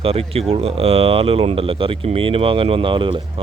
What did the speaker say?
കറിക്ക് ആളുകളുണ്ടല്ലോ, കറിക്ക് മീൻ വാങ്ങാൻ വന്ന ആളുകൾ.